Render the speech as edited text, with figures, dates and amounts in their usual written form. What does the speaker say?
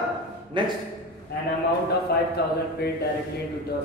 Next. An amount of 5,000 paid directly into the